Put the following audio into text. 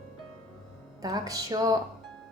Так що.